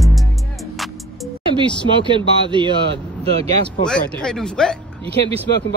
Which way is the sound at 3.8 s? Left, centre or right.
Centre.